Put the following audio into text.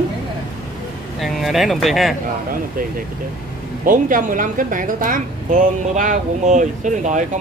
Ăn đáng đồng tiền ha. À, đáng đồng tiền thiệt chứ. 415 Cách Mạng tháng 8, phường 13, quận 10, số điện thoại.